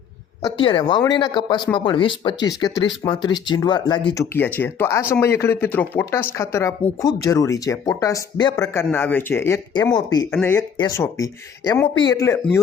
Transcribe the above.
અત્યારે વાવણીના કપાસમાં પણ 20, 25 કે 30, 35 ઝીંડવા લાગી ચૂક્યા છે. તો આ સમયે ખેડૂત મિત્રો, પોટાશ ખાતર આપવું ખૂબ જરૂરી છે. પોટાશ બે પ્રકારના આવે છે, એક એમઓપી અને એક એસઓપી. એમઓપી એટલે.